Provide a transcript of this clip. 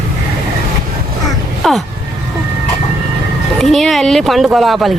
తిని వెళ్ళి పండుకో లోపలికి.